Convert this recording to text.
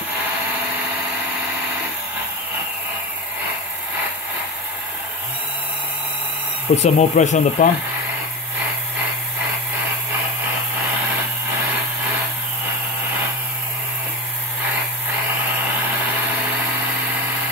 Put some more pressure on the pump.